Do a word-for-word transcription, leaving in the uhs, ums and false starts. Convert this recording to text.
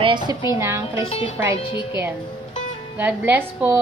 Recipe ng crispy fried chicken. God bless po.